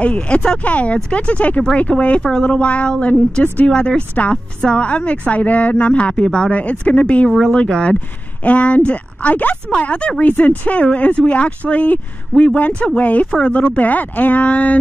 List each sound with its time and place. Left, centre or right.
0.0 s a woman's voice: left
7.2 s speech: centre
7.6 s a woman's voice: centre
10.3 s a woman's voice: left